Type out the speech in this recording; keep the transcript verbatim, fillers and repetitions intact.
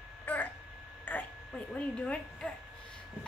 Wait, what are you doing?